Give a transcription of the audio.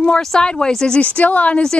More sideways. Is he still on his